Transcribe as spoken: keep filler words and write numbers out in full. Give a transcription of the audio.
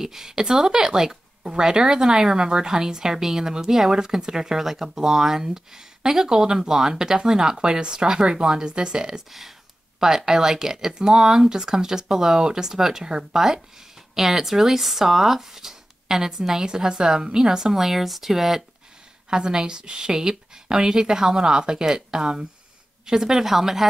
It's a little bit like redder than I remembered Honey's hair being in the movie. I would have considered her like a blonde, like a golden blonde, but definitely not quite as strawberry blonde as this is. But I like it. It's long, just comes just below, just about to her butt, and it's really soft and it's nice. It has um, you know, some layers to it, has a nice shape. And when you take the helmet off, like it, um, she has a bit of helmet head.